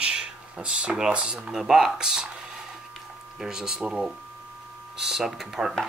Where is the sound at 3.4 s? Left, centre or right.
Centre.